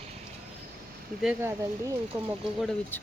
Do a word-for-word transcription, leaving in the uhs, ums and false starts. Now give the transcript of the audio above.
ఇదే కాదండి, ఇంకో మొగ్గ కూడా విచ్చు.